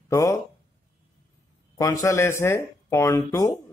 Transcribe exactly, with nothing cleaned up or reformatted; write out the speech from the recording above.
तो कौन सा लेस है? Pontoon.